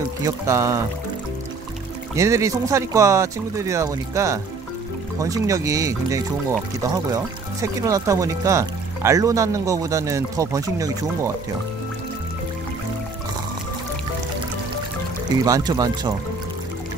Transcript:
귀엽다. 얘네들이 송사리과 친구들이다 보니까 번식력이 굉장히 좋은 것 같기도 하고요. 새끼로 낳다 보니까 알로 낳는 것보다는 더 번식력이 좋은 것 같아요. 여기 많죠, 많죠.